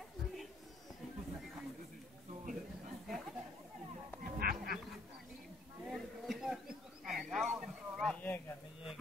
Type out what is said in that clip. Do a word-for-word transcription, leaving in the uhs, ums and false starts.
Me llega, me llega.